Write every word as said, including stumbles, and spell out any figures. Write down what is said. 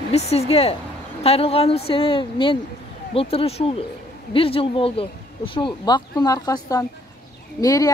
Биз сизге кайрылганыбыз себеби, мен былтыр ушул бир жыл болду, ушул бактын аркасынан мэрия.